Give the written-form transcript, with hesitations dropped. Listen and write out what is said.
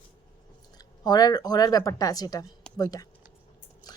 হরার হরার ব্যাপারটা আছে এটা বইটা।